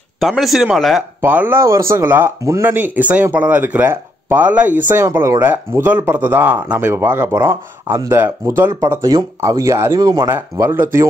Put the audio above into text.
தமிழ் சினிமாவில் பல வருஷங்களாக முன்னணி இசையமைப்பாளராக இருக்கிற பல இசையமைப்பாளர்களோட முதல் படத்தை தான் நாம் இப்போ பார்க்க போகிறோம். அந்த முதல் படத்தையும் அவங்க அறிமுகமான வருடத்தையும்.